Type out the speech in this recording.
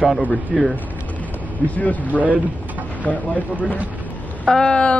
Found over here. You see this red plant life over here?